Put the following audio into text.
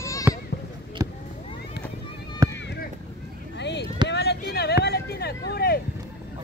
Ahí, ve Valentina, cubre.